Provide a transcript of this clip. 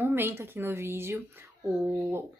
Momento aqui no vídeo, o